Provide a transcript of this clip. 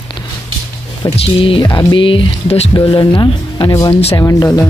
પછી આ બે 10 ડોલરના અને વન 7 ડોલર.